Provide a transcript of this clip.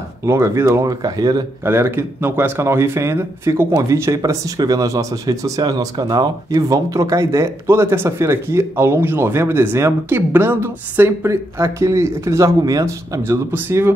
Longa vida, longa carreira. Galera que não conhece o canal Riff ainda, fica o convite aí para se inscrever nas nossas redes sociais, no nosso canal, e vamos trocar ideia toda terça-feira aqui, ao longo de novembro e dezembro, quebrando sempre aqueles argumentos, na medida do possível.